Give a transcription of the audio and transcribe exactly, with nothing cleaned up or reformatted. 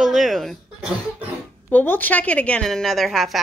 Balloon. Well, we'll check it again in another half hour.